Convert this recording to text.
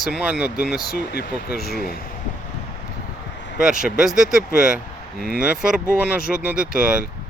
Максимально донесу і покажу. Перше, без ДТП, не фарбована жодна деталь.